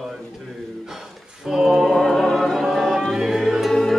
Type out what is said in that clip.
1, 2, 4.